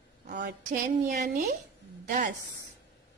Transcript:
और 10 यानी 10।